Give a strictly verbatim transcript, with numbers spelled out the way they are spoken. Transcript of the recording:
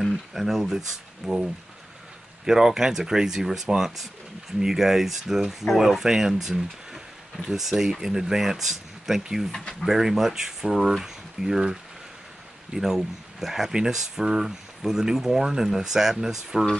And I know this will get all kinds of crazy response from you guys, the loyal fans, and just say in advance, thank you very much for your, you know, the happiness for, for the newborn and the sadness for